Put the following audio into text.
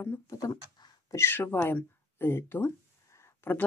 Потом пришиваем эту.